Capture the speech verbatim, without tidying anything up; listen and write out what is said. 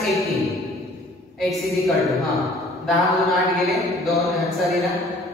Eighteen x is equal to, हा, दहा मधून आठ गेले दोन, ह्याचा लिहिला.